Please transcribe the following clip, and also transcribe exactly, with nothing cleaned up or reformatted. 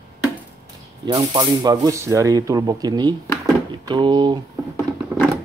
Yang paling bagus dari toolbox ini itu.